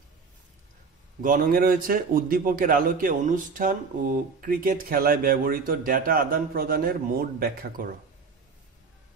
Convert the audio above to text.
গণঙে রয়েছে উদ্দীপকের আলোকে অনুষ্ঠান ও ক্রিকেট খেলায় ব্যবহৃত ডেটা আদান প্রদানের মোড ব্যাখ্যা করো।